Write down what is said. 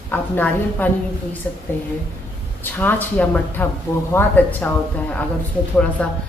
आप नारियल पानी भी पी सकते हैं। छाछ या मट्ठा बहुत अच्छा होता है, अगर उसमें थोड़ा सा।